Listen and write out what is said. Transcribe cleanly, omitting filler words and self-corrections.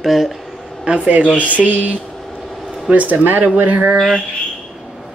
But I'm finna go see what's the matter with her.